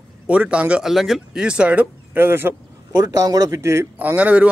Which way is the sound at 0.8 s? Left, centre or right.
Centre.